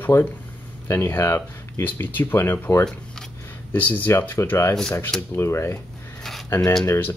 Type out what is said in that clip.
Port. Then you have USB 2.0 port. This is the optical drive, it's actually Blu-ray. And then there's a